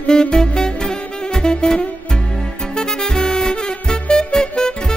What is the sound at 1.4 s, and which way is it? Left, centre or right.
Saxophone, centre.